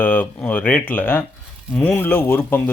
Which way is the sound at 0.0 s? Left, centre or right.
Left.